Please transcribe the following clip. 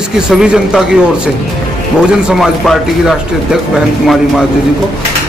की सभी जनता की ओर से बहुजन समाज पार्टी की राष्ट्रीय अध्यक्ष बहन कुमारी मायावती जी को।